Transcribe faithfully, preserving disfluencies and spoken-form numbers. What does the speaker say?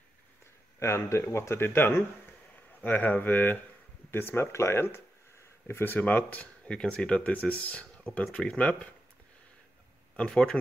And what I did then, I have uh, this map client. If we zoom out, you can see that this is OpenStreetMap. Unfortunately,